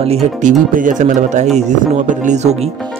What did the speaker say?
वाली है टीवी पे, जैसे मैंने बताया इजी सिनेमा पे रिलीज होगी।